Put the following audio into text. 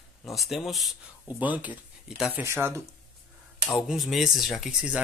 Nós temos o bunker e tá fechado há alguns meses já. O que que vocês acham?